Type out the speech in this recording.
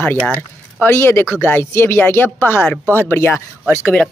यार। और ये देखो गाइस ये भी आ गया बाहर, बहुत बढ़िया। और इसको भी रख।